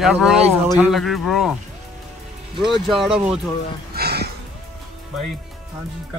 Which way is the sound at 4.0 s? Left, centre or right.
Right.